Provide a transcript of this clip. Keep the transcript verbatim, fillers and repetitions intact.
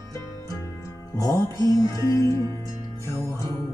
我偏偏又後。